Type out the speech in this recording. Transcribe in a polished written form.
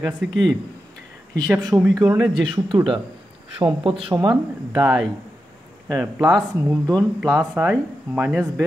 আছে কি, হিসাব সমীকরণের যে সূত্রটা, সম্পদ সমান দায় প্লাস মূলধন প্লাস আয় মাইনাস ব্যয়।